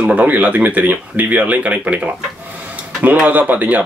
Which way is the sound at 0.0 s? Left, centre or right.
Right.